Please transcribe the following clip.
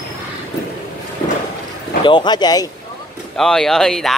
Chuột hả chị? Trời ơi đã.